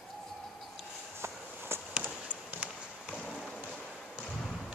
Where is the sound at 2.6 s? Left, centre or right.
Right.